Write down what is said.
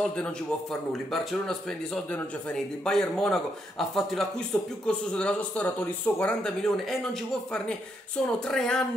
Soldi e non ci può far nulla, il Barcellona spende i soldi e non ci fa niente, il Bayern Monaco ha fatto l'acquisto più costoso della sua storia, Tolisso 40 milioni e non ci può far niente. Sono 3 anni.